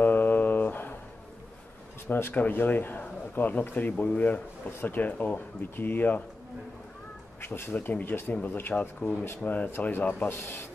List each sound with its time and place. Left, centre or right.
0.0 s a sound: left
2.0 s speech: left
7.4 s speech: left
7.7 s speech: left
9.4 s speech: left
10.3 s speech: left